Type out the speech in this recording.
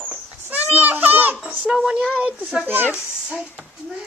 Snow on your head, Such excitement.